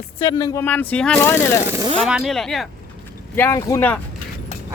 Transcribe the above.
เส้นหนึ่งประมาณ400-500นี่แหละ ประมาณนี้แหละ เนี่ย ยางคุณอะ